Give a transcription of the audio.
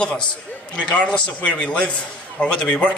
Of us, regardless of where we live or whether we work.